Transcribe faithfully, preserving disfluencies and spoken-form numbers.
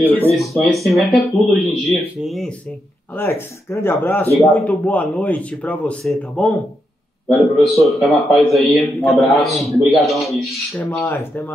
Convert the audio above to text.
Conhecimento é tudo hoje em dia. Sim, sim. Alex, grande abraço, Obrigado. Muito boa noite para você, tá bom? Valeu, professor. Fica na paz aí. Um abraço. Obrigadão aí. Até mais, até mais.